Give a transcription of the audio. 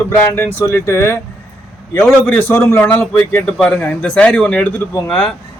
பிராண்டுன்னு சொல்லிட்டு எவ்வளோ பெரிய ஷோரூமில் வேணாலும் போய் கேட்டு பாருங்கள். இந்த saree ஒன்று எடுத்துகிட்டு போங்க.